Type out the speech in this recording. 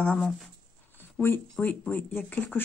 Apparemment. Oui, oui, oui, il y a quelque